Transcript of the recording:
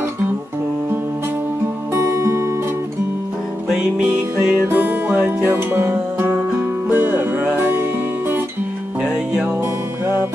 ทุกข์ ไม่มีใครรู้ว่าจะมา เมื่อไร จะยอมรับ